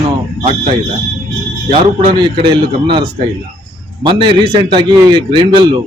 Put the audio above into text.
ಆಗ್ತಾ ಇದೆ. ಯಾರೂ ಕೂಡ ಈ ಕಡೆ ಎಲ್ಲೂ ಗಮನ ಹರಿಸ್ತಾ ಇಲ್ಲ. ಮೊನ್ನೆ ರೀಸೆಂಟಾಗಿ ಗ್ರೈಂಡ್ವೆಲ್ಲು.